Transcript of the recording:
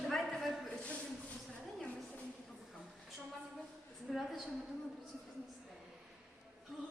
Давайте ви чорненьку посередині, а ми сіренькі по бокам. Що має робити? Сказати, що ми думаємо про цю бізнес-ідею.